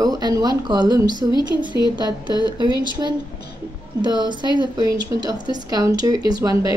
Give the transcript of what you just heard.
And one column. So we can say that the size of arrangement of this counter is 1 by